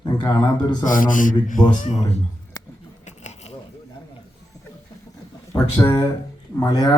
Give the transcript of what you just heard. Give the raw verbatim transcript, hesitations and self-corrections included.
ഞാൻ കാണാത്തൊരു സാധനമാണ് ഈ ബിഗ് ബോസ് എന്ന് പറയുന്നത്. പക്ഷേ മലയാള.